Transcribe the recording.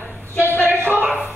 Сейчас хорошо?